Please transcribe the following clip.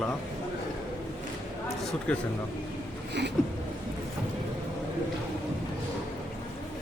Suitcase எங்க?